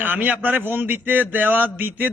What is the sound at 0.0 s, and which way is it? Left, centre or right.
A man's voice, right.